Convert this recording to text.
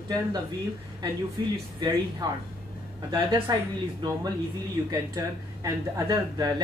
Turn the wheel and you feel it's very hard. The other side wheel is normal, easily you can turn, and the